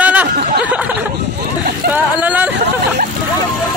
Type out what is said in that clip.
Ala, ala.